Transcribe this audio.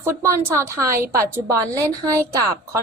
ฟุตบอลชาวไทยปัจจุบันเล่นให้กับคอน